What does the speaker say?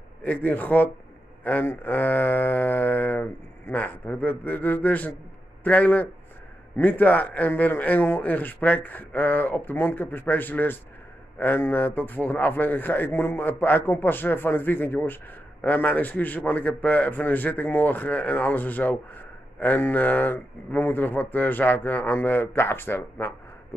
Ik dien God. En nou, er is een trailer. Mita en Willem Engel in gesprek op de mondkapje specialist. En tot de volgende aflevering. Hij komt pas van het weekend, jongens. Mijn excuses, want ik heb even een zitting morgen en alles en zo. En we moeten nog wat zaken aan de kaak stellen. Nou, tot